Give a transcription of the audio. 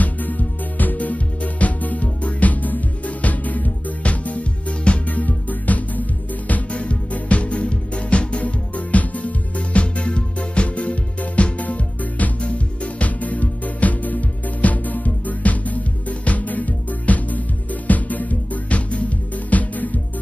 (no speech)